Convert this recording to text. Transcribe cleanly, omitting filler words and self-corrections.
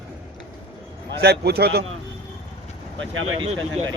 સાહેબ, પૂછો તો. પછી આપણે ડિસ્કશન કરીએ.